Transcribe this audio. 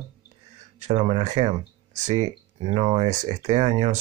Ya lo homenajean. Si no es este año,